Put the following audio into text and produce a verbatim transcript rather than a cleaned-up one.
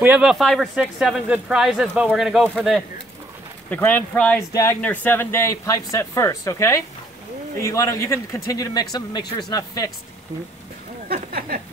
We have about five or six, seven good prizes, but we're gonna go for the, the grand prize Dagner seven-day pipe set first, okay? You wanna, you can continue to mix them, make sure it's not fixed.